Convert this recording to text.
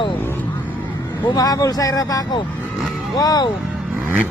Humahabol sa Irapaco. Wow!